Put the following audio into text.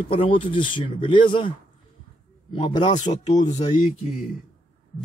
Para um outro destino, beleza? Um abraço a todos aí que